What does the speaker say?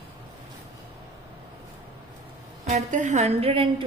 அடுத்து 120.